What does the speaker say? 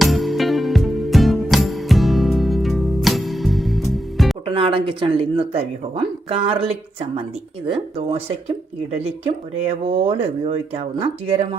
കുട്ടനാടൻ കിച്ചണിൽ ഇന്നത്തെ വിഭവം ഗാർലിക് ചമ്മന്തി. ഇത് ദോശയ്ക്കും ഇഡലിക്കും ഒരേപോലെ ഉപയോഗിക്കാവുന്ന രുചികരമായ